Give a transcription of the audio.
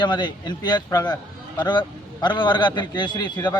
मध्ये NPH प्रवर्गातील केसरी सीताबा.